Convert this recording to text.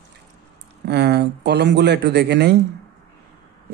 কলমগুলো একটু দেখে নেই।